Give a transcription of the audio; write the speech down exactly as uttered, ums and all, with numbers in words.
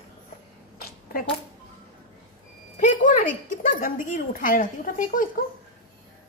फेंको फेंको ना रे, कितना गंदगी उठाए रहती है, उठा फेंको इसको।